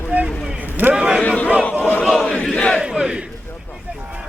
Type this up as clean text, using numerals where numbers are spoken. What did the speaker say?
Невинну кров погордованих дітей твоїх!